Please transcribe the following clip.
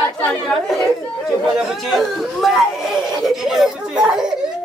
चुप हो जा बुच्ची, चुप हो जा बुच्ची।